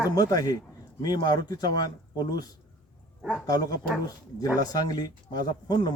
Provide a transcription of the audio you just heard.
मत आहे. मी मारुती चव्हाण, पलूस, तालुका पलूस, जिल्हा सांगली. माझा फोन नंबर.